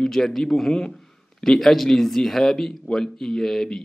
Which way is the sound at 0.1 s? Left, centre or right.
Centre.